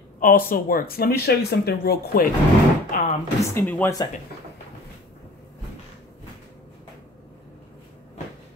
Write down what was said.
Also works. Let me show you something real quick. Just give me 1 second.